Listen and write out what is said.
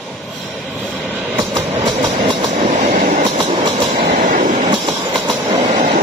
(no speech)